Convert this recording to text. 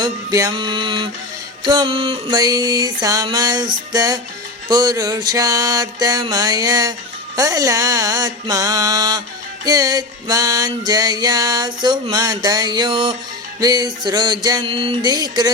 तुभ्यं त्वं वै समस्त पुरुषार्थमय फलात्मा यद्वाञ्जया सुमदयो विसृजन्ति।